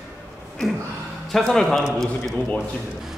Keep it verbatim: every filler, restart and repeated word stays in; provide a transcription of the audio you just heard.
최선을 다하는 모습이 너무 멋집니다.